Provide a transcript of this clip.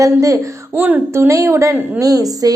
உன் துணையுடன் நீ.